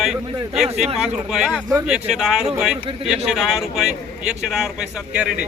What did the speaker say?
105 रुपये, 110 रुपये, 110 रुपये, 110 रुपये, 7 कॅरेट.